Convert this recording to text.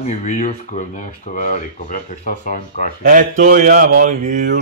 Viljušku je nešto veliko, brate, šta sa ovim kašikama? E, to ja volim.